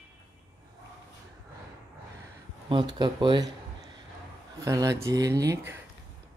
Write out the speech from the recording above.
Вот какой холодильник.